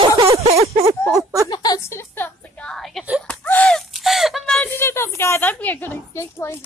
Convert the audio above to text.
Imagine if that's a guy. Imagine if that's a guy. That'd be a good escape plan.